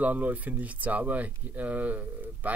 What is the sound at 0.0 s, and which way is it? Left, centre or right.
Speech, right.